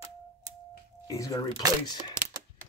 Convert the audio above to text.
He's going to replace.